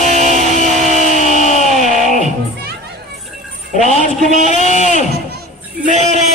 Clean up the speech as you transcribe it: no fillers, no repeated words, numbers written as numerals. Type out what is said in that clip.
राजकुमार मेरे।